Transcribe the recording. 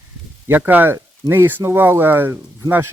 Яка не існувала в нашій.